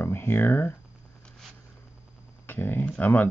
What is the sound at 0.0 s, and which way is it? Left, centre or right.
Speech, left.